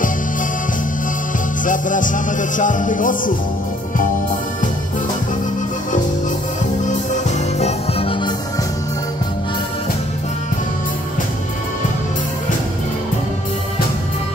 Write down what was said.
Zapraszamy do czarnych osób.